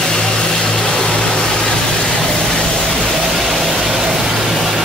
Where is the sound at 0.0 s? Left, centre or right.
Centre.